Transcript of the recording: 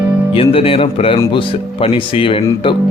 எந்த நேரம் பிறர் அன்பு பணி செய்ய வேண்டும்.